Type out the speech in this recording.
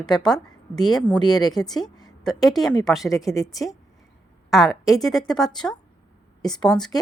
Paper দিয়ে মুড়িয়ে রেখেছি। তো এটি আমি পাশে রেখে দিচ্ছি। আর এই যে দেখতে পাচ্ছ স্পঞ্জ কেক।